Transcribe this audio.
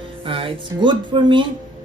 It's good for me.